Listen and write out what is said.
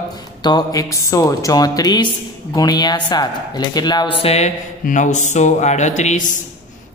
તો 134 ગુણ્યા 7 એટલે કેટલા આવશે? 938.